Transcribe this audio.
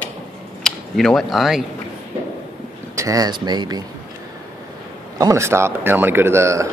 You know what? Taz maybe. I'm gonna stop and I'm gonna go to the